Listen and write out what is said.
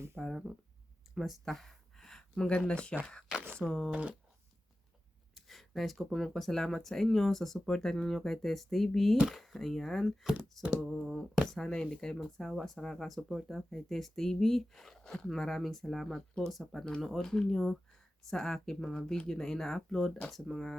Parang basta maganda siya. So, nais ko po magpasalamat sa inyo sa suporta ninyo kay Tess TV. Ayan. So, sana hindi kayo magsawa sa kakasuporta kay Tess TV. At maraming salamat po sa panonood ninyo sa aking mga video na ina-upload at sa mga